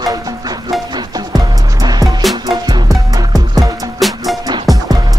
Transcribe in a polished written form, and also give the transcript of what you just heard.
How you video flicking? Squeeze the trigger, kill these niggas. How you video flicking?